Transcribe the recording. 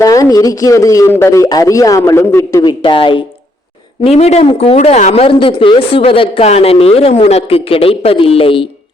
தான் இருக்கிறது என்பதை அறியாமலும் விட்டுவிட்டாய். நிமிடம் கூட அமர்ந்து பேசுவதற்கான நேரம் உனக்கு கிடைப்பதில்லை.